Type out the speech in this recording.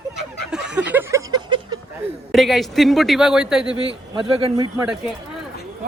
Guys, ತಿನ್ಬಿಟ್ಟು ಇವಾಗ ಹೋಯ್ತಾ ಇದೀವಿ ಮದ್ವೆ ಗಂಡು ಮೀಟ್ ಮಾಡಕ್ಕೆ.